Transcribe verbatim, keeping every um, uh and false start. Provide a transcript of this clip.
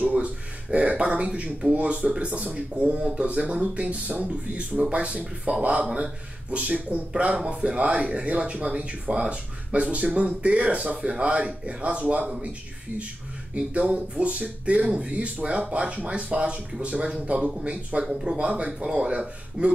É pagamento de imposto, é prestação de contas, é manutenção do visto. Meu pai sempre falava, né? Você comprar uma Ferrari é relativamente fácil, mas você manter essa Ferrari é razoavelmente difícil. Então, você ter um visto é a parte mais fácil, porque você vai juntar documentos, vai comprovar, vai falar, olha, o meu